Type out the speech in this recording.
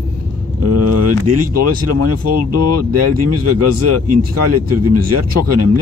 Delik dolayısıyla manifoldu deldiğimiz ve gazı intikal ettirdiğimiz yer çok önemli.